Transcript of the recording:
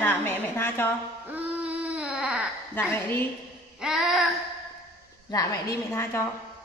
Dạ mẹ, mẹ tha cho. Dạ mẹ đi. Dạ mẹ đi, mẹ tha cho.